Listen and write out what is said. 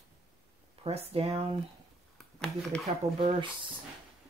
Press down, give it a couple bursts.